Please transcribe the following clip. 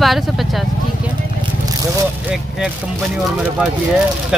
1250, ठीक है। देखो एक कंपनी और मेरे पास ये है।